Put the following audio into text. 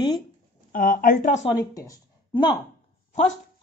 The ultrasonic test. Now first